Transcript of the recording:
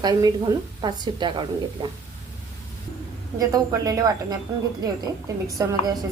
काही मीठ घालून 5 शिट्ट्या काढून घेतल्या. म्हणजे आता उकडलेले वाटाणे आपण घेतले होते ते मिक्सरमध्ये असे.